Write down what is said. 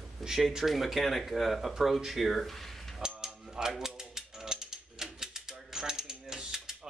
The Shadetree mechanic approach here. I will start cranking this.